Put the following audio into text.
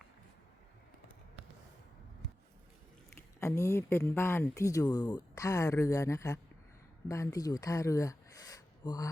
อันนี้เป็นบ้านที่อยู่ท่าเรือนะคะ บ้านที่อยู่ท่าเรือ ว้า